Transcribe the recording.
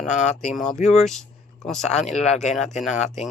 Ng ating mga viewers kung saan ilalagay natin ang ating